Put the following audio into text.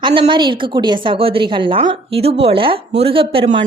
அந்த மாதிரி இருக்கக்கூடிய சகோதரிகள்லாம் இதுபோல் முருகப்பெருமான்.